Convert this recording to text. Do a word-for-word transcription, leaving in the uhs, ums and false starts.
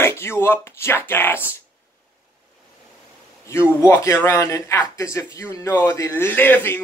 Wake you up, jackass! You walk around and act as if you know the living.